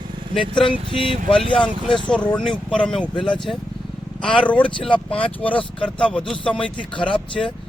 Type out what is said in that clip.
નેત્રંગથી વાલિયા અંકલેશ્વર રોડની ઉપર અમે ઊભેલા છે. આ રોડ છેલ્લા 5 વર્ષ કરતાં વધુ સમયથી ખરાબ છે.